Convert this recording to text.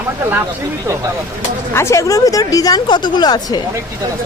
আচ্ছা, এগুলোর ভিতর ডিজাইন কতগুলো আছে? অনেক ডিজাইন আছে।